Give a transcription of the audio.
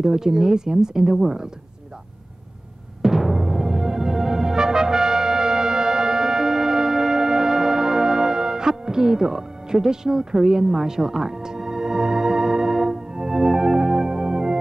Gymnasiums in the world. Hapkido, traditional Korean martial art.